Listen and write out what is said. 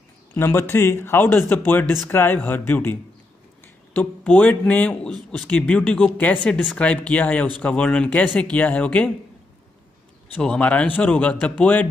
Number 3, how does the poet describe her beauty? तो poet ने उसकी ब्यूटी को कैसे डिस्क्राइब किया है या उसका वर्णन कैसे किया है? ओके, सो हमारा आंसर होगा the poet.